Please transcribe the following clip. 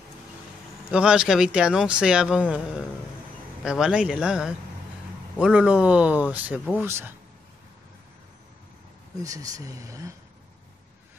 L'orage qui avait été annoncé avant, ben voilà, il est là. Hein. Oh là là, c'est beau ça. Oui, c'est, hein.